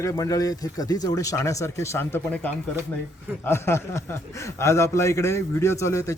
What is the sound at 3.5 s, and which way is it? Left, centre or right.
A man's voice, left.